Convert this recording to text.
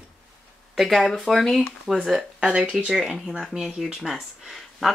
The guy before me was another teacher and he left me a huge mess. Not